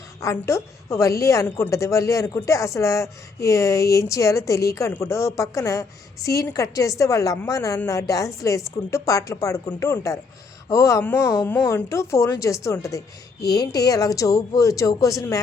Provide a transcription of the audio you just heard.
అంటూ వల్లి అనుకుంటుంది. వల్లి అనుకుంటే అసలు ఏం చేయాలో తెలియక అనుకుంటుంది. పక్కన సీన్ కట్ చేస్తే వాళ్ళ అమ్మ నాన్న డ్యాన్స్లు వేసుకుంటూ పాటలు పాడుకుంటూ ఉంటారు. ఓ అమ్మో అమ్మో అంటూ ఫోన్లు చేస్తూ ఉంటుంది. ఏంటి అలాగ చెవు కోసిన.